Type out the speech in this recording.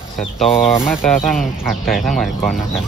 สะตอมาแต่ทางภาคใต้ทางบ้านก่อนนะครับ